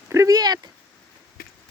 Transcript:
Привіт!